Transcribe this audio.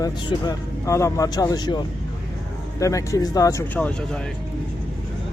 Evet, süper. Adamlar çalışıyor. Demek ki biz daha çok çalışacağız.